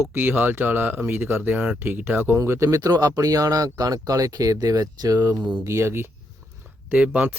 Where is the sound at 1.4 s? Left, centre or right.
Right.